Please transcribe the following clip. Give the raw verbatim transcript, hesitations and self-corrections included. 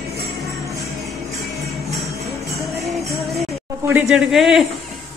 पकौड़े जड़ गए।